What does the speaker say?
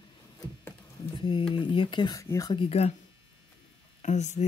ויהיה כיף, יהיה חגיגה. אז.